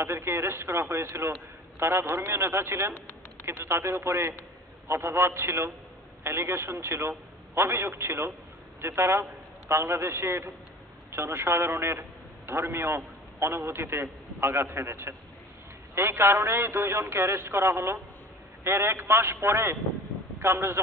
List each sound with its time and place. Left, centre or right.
0.0 s a man's voice: right